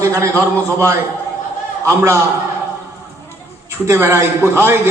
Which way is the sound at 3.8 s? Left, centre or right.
Right.